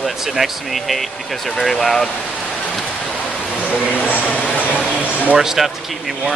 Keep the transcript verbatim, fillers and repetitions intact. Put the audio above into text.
That sit next to me hate because they're very loud. More stuff to keep me warm.